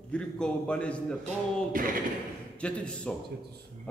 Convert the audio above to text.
Грибковый болезньдер толтура, 700 сом.